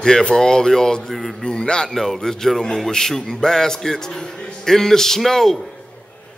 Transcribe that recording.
Yeah, for all of y'all who do not know, this gentleman was shooting baskets in the snow.